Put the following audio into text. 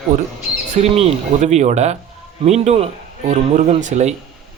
ஒரு சிறுமியின் உதவியோட மீண்டும் ஒரு முருகன் சிலை.